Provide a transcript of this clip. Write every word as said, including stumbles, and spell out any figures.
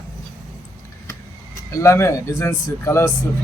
எல்லாமே designs, colours.